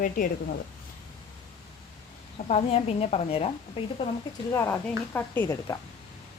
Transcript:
വെട്ടിയെടുക്കുന്നത്. അപ്പോൾ അത് ഞാൻ പിന്നെ പറഞ്ഞുതരാം. അപ്പോൾ ഇതിപ്പോൾ നമുക്ക് ചുരിദാർ ആദ്യം ഇനി കട്ട് ചെയ്തെടുക്കാം.